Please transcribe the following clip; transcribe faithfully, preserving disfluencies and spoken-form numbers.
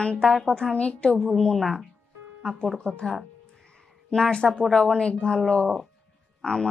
তার কথা আমি একটু ভুলবো না, আপুর কথা। নার্স আপুরা অনেক ভালো। আমার।